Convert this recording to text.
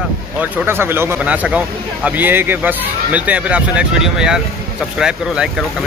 और छोटा सा व्लॉग मैं बना सका हूँ। अब ये है कि बस मिलते हैं फिर आपसे नेक्स्ट वीडियो में यार। सब्सक्राइब करो, लाइक करो, कमेंट।